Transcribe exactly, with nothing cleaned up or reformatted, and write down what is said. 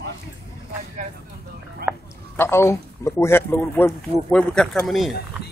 Uh-oh, look what we have, look what, what, what we got coming in.